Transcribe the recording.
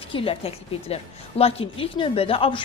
Fikirlər təklif edilir. Lakin ilk növbədə ABŞ.